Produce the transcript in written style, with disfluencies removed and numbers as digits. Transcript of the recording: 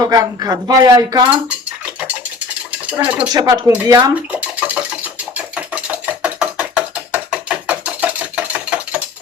Do garnka dwa jajka. Trochę to trzepaczką wbijam.